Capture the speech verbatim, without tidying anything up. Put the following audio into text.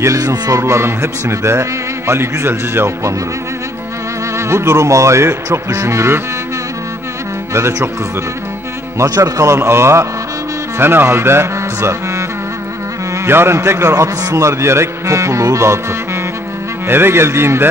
Yeliz'in sorularının hepsini de Ali güzelce cevaplandırır. Bu durum ağayı çok düşündürür ve de çok kızdırır. Naçar kalan ağa fena halde kızar. Yarın tekrar atışsınlar diyerek topluluğu dağıtır. Eve geldiğinde.